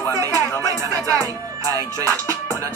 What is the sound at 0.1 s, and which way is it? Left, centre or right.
Music, right.